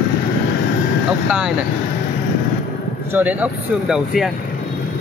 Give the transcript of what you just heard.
Ốc tai này cho đến ốc xương đầu xe.